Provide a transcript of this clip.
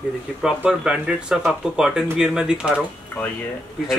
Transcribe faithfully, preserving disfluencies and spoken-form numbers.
ये देखिए proper branded stuff आपको कॉटन वियर में दिखा रहा हूँ। और ये पीछे।